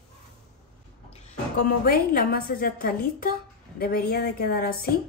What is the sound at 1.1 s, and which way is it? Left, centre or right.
A woman's voice, left.